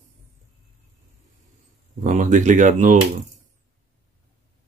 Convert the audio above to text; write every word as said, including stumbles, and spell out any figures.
Vamos desligar de novo.